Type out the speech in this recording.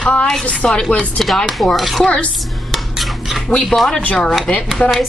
I just thought it was to die for. Of course, we bought a jar of it, but I